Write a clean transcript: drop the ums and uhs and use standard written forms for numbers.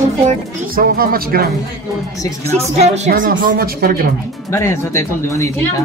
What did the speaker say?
240. So how much gram? 6 grams. 6 grams siya. No, how much per gram? But that's what I told you, 180.